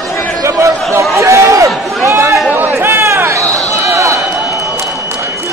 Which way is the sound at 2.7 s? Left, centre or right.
Right.